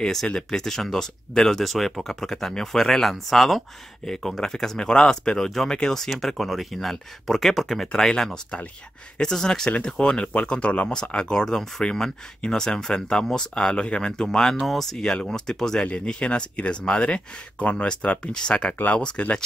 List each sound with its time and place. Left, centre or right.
0.0 s speech: centre
9.2 s speech: centre
15.9 s speech: left